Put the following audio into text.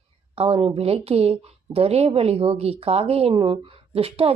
ಅವನು ಬೆಳಗ್ಗೆ ದೊರೆಯ ಬಳಿ ಹೋಗಿ ಕಾಗೆಯನ್ನು ದುಷ್ಟ.